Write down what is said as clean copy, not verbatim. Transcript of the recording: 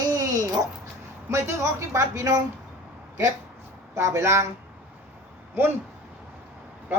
นี่หกไม่ถึง60 บาทพี่น้อง เก็บตาไปล้าง มุน